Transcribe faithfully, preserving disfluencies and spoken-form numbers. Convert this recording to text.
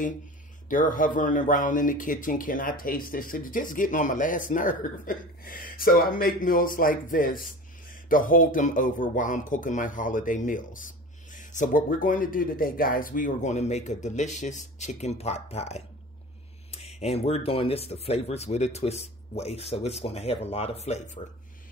They're hovering around in the kitchen. Can I taste this? It's just getting on my last nerve. So I make meals like this to hold them over while I'm cooking my holiday meals. So what we're going to do today, guys, we are going to make a delicious chicken pot pie. And we're doing this the flavors with a twist way, so it's going to have a lot of flavor.